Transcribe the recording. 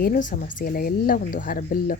ಏನೂ ಸಮಸ್ಯೆ ಇಲ್ಲ. ಎಲ್ಲ ಒಂದು ಹರ್ಬಲ್.